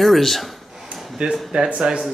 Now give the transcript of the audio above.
Here is That size.